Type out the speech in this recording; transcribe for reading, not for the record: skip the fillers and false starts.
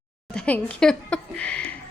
Thank you.